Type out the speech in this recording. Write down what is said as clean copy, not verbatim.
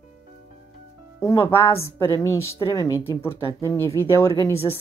Uma base para mim extremamente importante na minha vida é a organização.